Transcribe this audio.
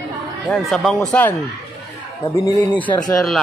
Yan, sa bangusan na binili ni Sir Sherla.